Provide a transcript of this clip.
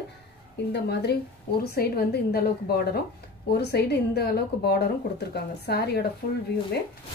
இந்த மாதிரி ஒரு சைடு வந்து இந்த அளவுக்கு பார்டரும் ஒரு சைடு இந்த அளவுக்கு பார்டரும் கொடுத்துருக்காங்க. சாரியோட ஃபுல் வியூமே.